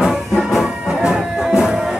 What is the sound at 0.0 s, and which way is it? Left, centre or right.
Music, centre.